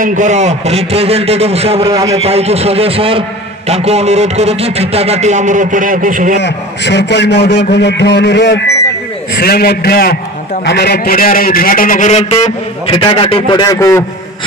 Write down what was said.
Representative ହିସାବରେ ଆମେ ପାଇଛୁ ସଜୟ ସାର୍, ତାଙ୍କୁ ଅନୁରୋଧ କରୁଛି ଫିତା କାଟି ଆମର ପଡ଼ିଆକୁ। ସରପଞ୍ଚ ମହୋଦୟଙ୍କୁ ମଧ୍ୟ ଅନୁରୋଧ, ସେ ମଧ୍ୟ ଆମର ପଡ଼ିଆର ଉଦ୍ଘାଟନ କରନ୍ତୁ, ଫିତା କାଟି ପଡ଼ିଆକୁ।